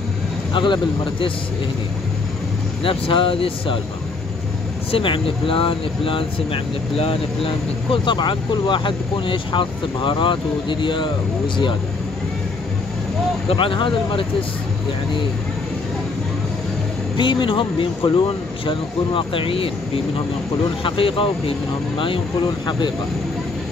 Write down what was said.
أغلب المرتس هني نفس هذه السالفة، سمع من فلان فلان، سمع من فلان فلان، من كل، طبعا كل واحد بيكون إيش حاط بهارات ودنيا وزيادة. طبعا هذا المرتس يعني في منهم بينقلون، عشان نكون واقعيين، في منهم ينقلون حقيقة وفي منهم ما ينقلون حقيقة.